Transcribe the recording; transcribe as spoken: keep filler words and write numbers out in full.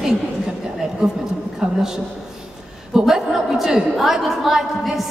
Think we're going to get a Labour government of the coalition. But whether or not we do, I would like this.